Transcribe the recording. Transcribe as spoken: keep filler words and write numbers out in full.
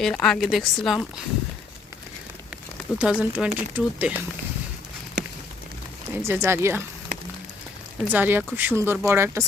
এর আগে দেখছিলাম two thousand twenty টুতে। এই যে জারিয়া, জারিয়া খুব সুন্দর বড় একটা।